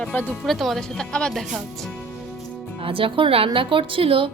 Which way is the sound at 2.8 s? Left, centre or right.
Right.